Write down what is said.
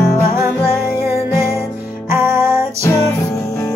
I'm laying it at your feet.